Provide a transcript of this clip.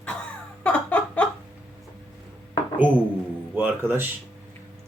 Oo, bu arkadaş.